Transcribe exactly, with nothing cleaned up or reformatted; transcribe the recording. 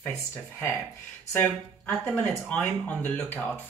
festive hair. So at the minute I'm on the lookout